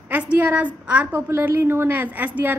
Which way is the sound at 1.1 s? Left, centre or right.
Right.